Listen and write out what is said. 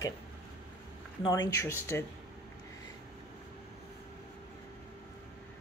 It. Not interested.